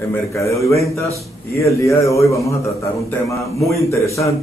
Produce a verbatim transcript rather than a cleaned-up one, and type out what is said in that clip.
En mercadeo y ventas, y el día de hoy vamos a tratar un tema muy interesante.